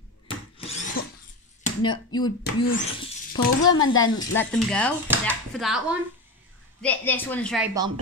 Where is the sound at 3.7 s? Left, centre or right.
Left.